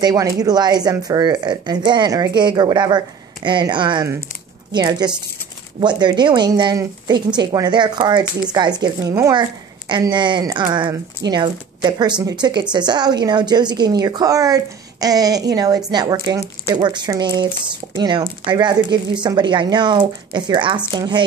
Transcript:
They want to utilize them for an event or a gig or whatever, and, you know, just what they're doing, then they can take one of their cards. These guys give me more. And then, you know, the person who took it says, oh, you know, Josie gave me your card. And, you know, it's networking. It works for me. It's, you know, I'd rather give you somebody I know if you're asking, hey,